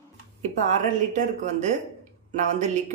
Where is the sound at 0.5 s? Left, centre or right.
Right.